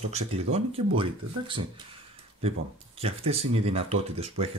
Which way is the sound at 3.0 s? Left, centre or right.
Centre.